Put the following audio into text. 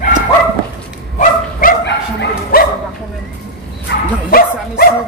Janm rele mesye, m pa konnen. Nan lè sa mesye.